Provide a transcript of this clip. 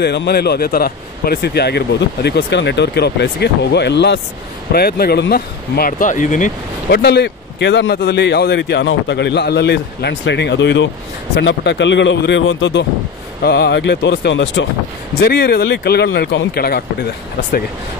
ನಮ್ಮನೇಲೂ ಅದೇ ಥರ ಪರಿಸ್ಥಿತಿ ಆಗಿರ್ಬೋದು. ಅದಕ್ಕೋಸ್ಕರ ನೆಟ್ವರ್ಕ್ ಇರೋ ಪ್ಲೇಸ್ಗೆ ಹೋಗುವ ಎಲ್ಲ ಪ್ರಯತ್ನಗಳನ್ನು ಮಾಡ್ತಾ ಇದ್ದೀನಿ. ಒಟ್ಟಿನಲ್ಲಿ ಕೇದಾರ್ನಾಥದಲ್ಲಿ ಯಾವುದೇ ರೀತಿಯ ಅನಾಹುತಗಳಿಲ್ಲ. ಅಲ್ಲಲ್ಲಿ ಲ್ಯಾಂಡ್ ಸ್ಲೈಡಿಂಗ್ ಅದು ಇದು ಸಣ್ಣ ಪುಟ್ಟ ಕಲ್ಲುಗಳು ಉದುರಿರುವಂಥದ್ದು ಆಗಲೇ ತೋರಿಸ್ತೆ. ಒಂದಷ್ಟು ಜರಿ ಏರಿಯಾದಲ್ಲಿ ಕಲ್ಲುಗಳನ್ನ ಎಳ್ಕೊಂಬಂದು ಕೆಳಗೆ ಹಾಕ್ಬಿಟ್ಟಿದೆ ರಸ್ತೆಗೆ.